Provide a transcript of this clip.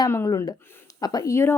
ഗ്രാമങ്ങളുണ്ട്. അപ്പോൾ ഈ ഒരു